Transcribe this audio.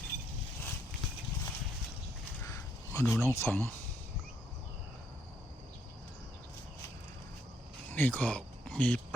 มาดูน้องฝัง นี่ก็มี